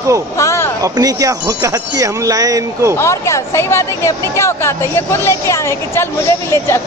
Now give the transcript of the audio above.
हाँ, अपनी क्या औकात की हम लाए इनको। और क्या सही बात है कि अपनी क्या औकात है, ये खुद लेके आए हैं कि चल मुझे भी ले चल।